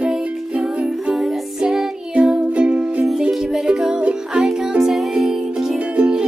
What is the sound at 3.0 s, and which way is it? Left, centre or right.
Music, centre.